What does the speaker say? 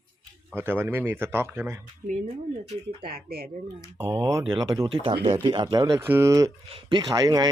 อ๋อแต่วันนี้ไม่มีสต็อกใช่ไหม มีโน่นที่ตากแดดด้วยนะ อ๋อเดี๋ยวเราไปดูที่ตากแดดที่อัดแล้วเนี่ยคือ พี่ขายยังไง